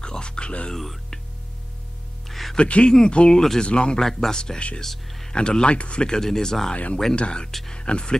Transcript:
Of Clode. The king pulled at his long black mustaches, and a light flickered in his eye and went out and flickered.